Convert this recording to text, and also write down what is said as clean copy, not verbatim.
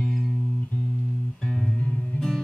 (no speech)